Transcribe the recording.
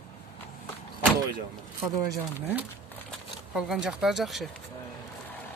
Ходовой жагында. Ходовой жагында, э? Калган жактары жакшы.